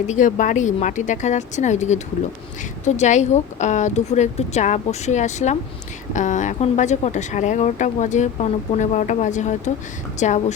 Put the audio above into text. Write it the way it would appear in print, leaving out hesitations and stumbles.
এদিকে বাড়ি মাটি দেখা যাচ্ছে না, ওইদিকে ধুলো। তো যাই হোক, দুপুরে একটু চা বসে আসলাম। এখন বাজে কটা? 11:30 বাজে, 11:45 বাজে হয়তো। চা বসে।